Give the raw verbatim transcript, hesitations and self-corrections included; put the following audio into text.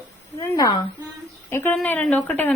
రెండా? ఎక్కడున్నాయి రెండు? ఒక్కటే.